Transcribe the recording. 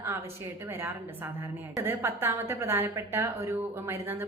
ആവശ്യമായിട്ട് വരാറുണ്ട് സാധാരണയായിട്ട്. അത് പത്താമത്തെ പ്രധാനപ്പെട്ട ഒരു മരുന്നെന്ന്.